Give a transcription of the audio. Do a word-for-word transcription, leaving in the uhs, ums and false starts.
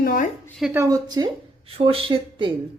নয়, সেটা হচ্ছে সর্ষের তেল।